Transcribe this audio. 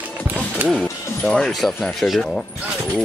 Ooh, don't hurt yourself now, sugar. Oh. Ooh.